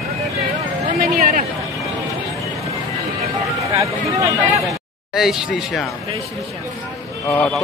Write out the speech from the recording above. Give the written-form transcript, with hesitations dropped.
मैं नहीं आ रहा। जय श्री श्याम। जय श्री श्याम। और।